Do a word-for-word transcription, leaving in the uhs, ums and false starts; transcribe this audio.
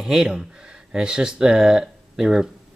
Hate them. It's just that they were.